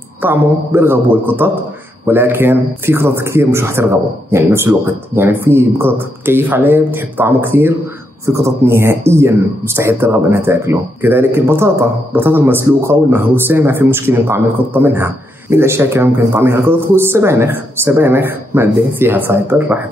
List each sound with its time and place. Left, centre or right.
0.2 s speech: centre